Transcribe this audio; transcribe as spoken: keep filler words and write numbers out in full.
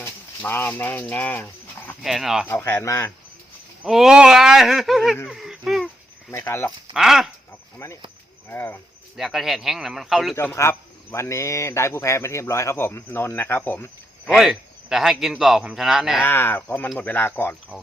มามามา แขนเหรอ เอาแขนมา โอ้ย ไม่คันหรอก มา เอาเอามานี่เออ เดี๋ยวกระแทกแห้งนะมันเข้าลึก คุณผู้ชมครับ วันนี้ได้ผู้แพ้ไปที่เรียบร้อยครับผมนนท์นะครับผม เฮ้ย แต่ให้กินต่อผมชนะแน่ อ่าก็มันหมดเวลาก่อน